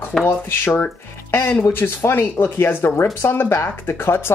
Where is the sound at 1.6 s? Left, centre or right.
Left.